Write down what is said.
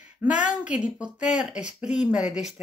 Ma anche di poter esprimere ed